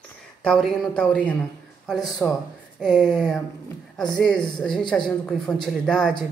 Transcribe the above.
Taurino, taurina, olha só, às vezes a gente agindo com infantilidade,